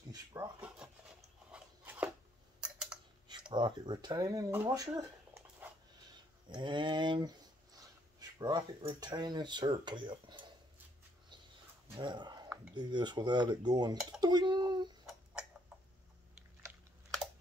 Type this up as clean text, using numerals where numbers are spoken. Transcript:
Sprocket. Sprocket retaining washer and sprocket retaining circlip. Now, do this without it going twing.